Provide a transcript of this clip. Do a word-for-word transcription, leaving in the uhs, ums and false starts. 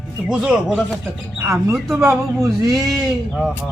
একটু বুঝো, বোঝার চেষ্টা করো। আমিও তো বাবু বুঝি। হ্যাঁ হ্যাঁ।